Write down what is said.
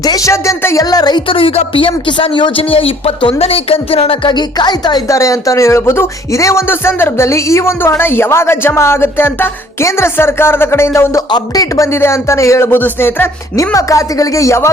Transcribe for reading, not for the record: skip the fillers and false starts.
ದೇಶಾದ್ಯಂತ ಎಲ್ಲ ರೈತರು ಈಗ ಪಿಎಂ ಕಿಸಾನ್ ಯೋಜನೆಯ 21ನೇ ಕಂತಿನ ಹಣಕ್ಕಾಗಿ ಕಾಯ್ತಾ ಇದ್ದಾರೆ ಅಂತಾನೆ ಹೇಳ್ಬೋದು. ಇದೇ ಒಂದು ಸಂದರ್ಭದಲ್ಲಿ ಈ ಒಂದು ಹಣ ಯಾವಾಗ ಜಮಾ ಆಗುತ್ತೆ ಅಂತ ಕೇಂದ್ರ ಸರ್ಕಾರದ ಕಡೆಯಿಂದ ಒಂದು ಅಪ್ಡೇಟ್ ಬಂದಿದೆ ಅಂತಾನೆ ಹೇಳ್ಬೋದು ಸ್ನೇಹಿತರೆ. ನಿಮ್ಮ ಖಾತೆಗಳಿಗೆ ಯಾವಾಗ